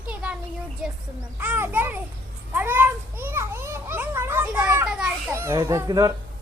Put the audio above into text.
దాన్ని యూజ్ చేస్తున్నాం. ఇగో ఇట్లా కడతాం. కింద.